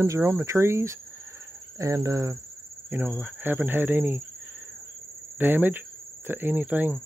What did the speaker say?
Are on the trees, and you know, haven't had any damage to anything.